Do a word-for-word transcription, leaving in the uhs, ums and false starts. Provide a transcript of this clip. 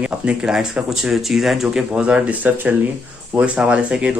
अपने क्लाइंट्स का कुछ चीज़ें हैं जो कि बहुत ज़्यादा डिस्टर्ब चल रही हैं, वो इस हवाले से कि।